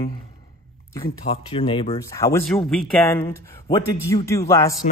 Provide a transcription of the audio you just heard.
You can talk to your neighbors. How was your weekend? What did you do last night?